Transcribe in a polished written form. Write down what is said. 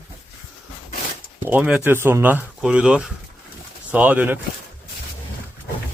10 metre sonra koridor sağa dönüp.